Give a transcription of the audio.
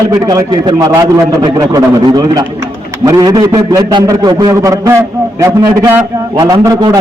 పెట్టి కలెక్ట్ చేశారు మా రాజులందరి దగ్గర కూడా. మరి ఈ రోజున మరి ఏదైతే బ్లడ్ అందరికీ ఉపయోగపడుతుందో డెఫినెట్ గా వాళ్ళందరూ కూడా.